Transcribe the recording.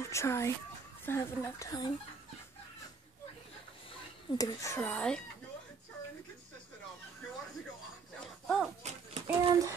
Try if I have enough time. I'm gonna try. Oh, and.